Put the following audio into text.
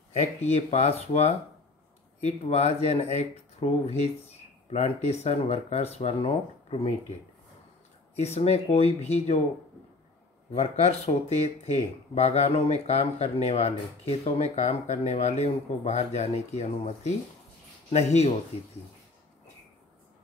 Act ये पास हुआ। It was an act through which plantation workers were not permitted. इसमें कोई भी जो वर्कर्स होते थे, बागानों में काम करने वाले, खेतों में काम करने वाले, उनको बाहर जाने की अनुमति नहीं होती थी।